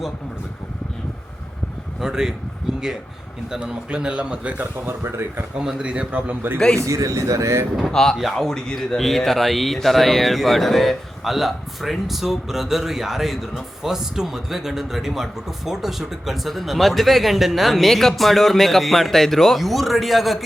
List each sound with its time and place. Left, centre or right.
2.0 s a man's voice: centre
3.5 s a man's voice: centre
4.9 s speech: right
5.5 s a man's voice: centre
6.7 s speech: right
7.8 s speech: centre